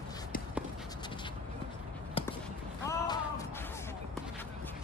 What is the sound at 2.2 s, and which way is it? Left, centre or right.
Basketball bounce, centre.